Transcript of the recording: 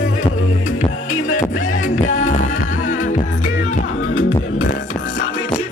Imependa.